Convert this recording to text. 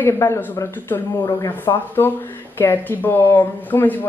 Che bello soprattutto il muro che ha fatto, che è tipo, come si può